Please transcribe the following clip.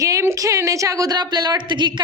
Game खेळण्याच्या अगोदर आपल्याला वाटतं की.